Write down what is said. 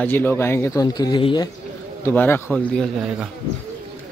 हाजी लोग आएंगे तो उनके लिए ये दोबारा खोल दिया जाएगा।